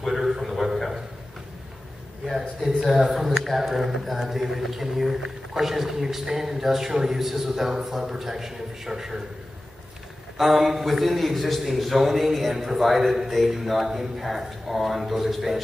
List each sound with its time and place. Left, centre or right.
0.0 s a sound: centre
2.2 s a man's voice: centre
10.3 s a man's voice: centre